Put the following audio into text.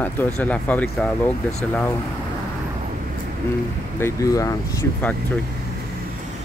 Toda esa es la fábrica Dog de ese lado. They do a shoe factory.